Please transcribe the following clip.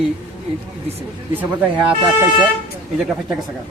দিছে দিছে বলতে হ্যাঁ, হাতে আটকাইছে, এই যে একটা ফাইটা গেছে।